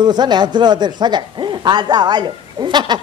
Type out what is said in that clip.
તું છે ને અધરો અધર સગાય. હા, જાઓ, હાલો.